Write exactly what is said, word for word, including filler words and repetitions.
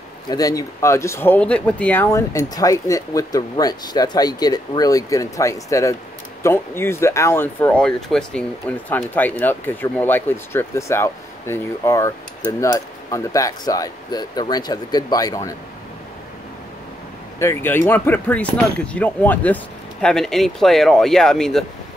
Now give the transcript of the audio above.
And then you uh, just hold it with the Allen and tighten it with the wrench. That's how you get it really good and tight. Instead of, don't use the Allen for all your twisting when it's time to tighten it up, because you're more likely to strip this out than you are the nut on the back side. The, the wrench has a good bite on it. There you go. You wanna put it pretty snug because you don't want this having any play at all. Yeah, I mean, the,